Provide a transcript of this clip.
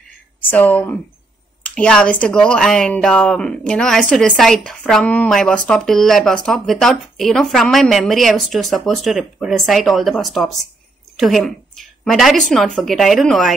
So yeah, I used to go and, you know, I used to recite from my bus stop till that bus stop without, you know, from my memory, I was supposed to recite all the bus stops to him. My dad used to not forget. I don't know.